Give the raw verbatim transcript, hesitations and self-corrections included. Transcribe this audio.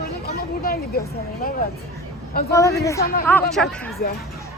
Ama buradan gidiyor sanırım, evet. Az önce Olabilir. Aa, insanlar buradan uçak. Baktı bize.